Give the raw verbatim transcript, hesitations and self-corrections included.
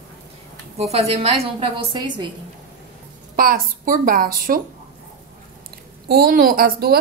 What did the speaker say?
Vou fazer mais um pra vocês verem. Passo por baixo, uno as duas.